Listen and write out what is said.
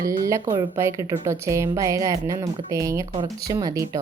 നല്ല കൊഴുപ്പായി കിട്ടും കേട്ടോ. ചേമ്പായ കാരണം നമുക്ക് തേങ്ങ കുറച്ച് മതി കേട്ടോ.